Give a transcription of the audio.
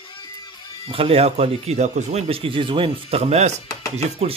نخليه هكا liquide هكا زوين باش كيجي زوين في التغماس، يجي في كل.